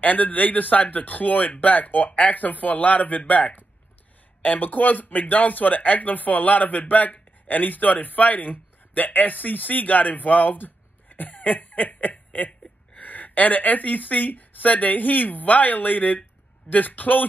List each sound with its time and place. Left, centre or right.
0.0 s speech: left